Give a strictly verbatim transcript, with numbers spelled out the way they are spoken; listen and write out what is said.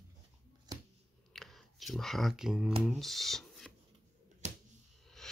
Jim Hawkins.